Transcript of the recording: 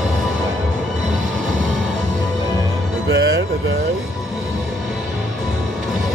And then.